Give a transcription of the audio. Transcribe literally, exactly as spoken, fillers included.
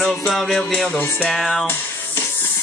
Sound.